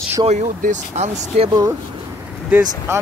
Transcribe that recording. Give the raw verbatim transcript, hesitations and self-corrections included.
Show you this unstable, this.